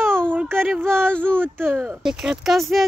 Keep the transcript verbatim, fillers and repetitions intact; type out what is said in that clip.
Care vă ajută. Cred că asta.